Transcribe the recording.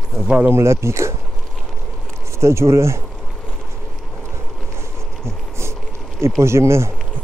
Walą lepik w te dziury i po ziemi.